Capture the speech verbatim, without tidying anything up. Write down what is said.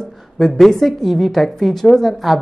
with basic E V tech features and